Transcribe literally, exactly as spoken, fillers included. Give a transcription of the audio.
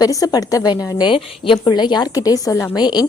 பெருசுப்படுத்த வேணான்னு என் புள்ள யார்கிட்டயும் சொல்லாம.